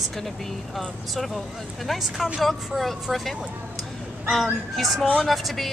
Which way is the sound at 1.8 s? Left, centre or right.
Centre.